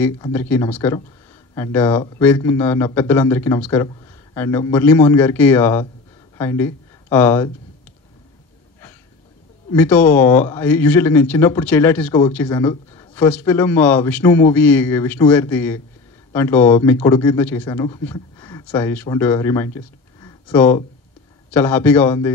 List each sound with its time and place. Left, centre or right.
0.0 s a man's voice: centre
9.7 s speech: centre
10.0 s speech: left
10.4 s a man's voice: centre